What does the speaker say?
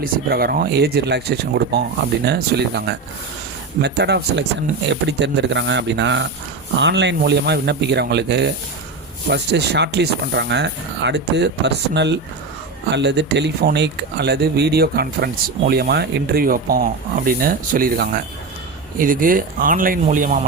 Policy பிரகாரம் age relaxation கொடுப்போம் அப்படின்னு சொல்லியிருக்காங்க. Method of selection எப்படி தேர்ந்தெடுக்கிறாங்க அப்படின்னா, ஆன்லைன் மூலியமாக விண்ணப்பிக்கிறவங்களுக்கு first short list பண்ணுறாங்க. அடுத்து பர்சனல் அல்லது டெலிஃபோனிக் அல்லது வீடியோ கான்ஃபரன்ஸ் மூலியமாக இன்டர்வியூ வைப்போம் அப்படின்னு சொல்லியிருக்காங்க. இதுக்கு ஆன்லைன் மூலியமாக.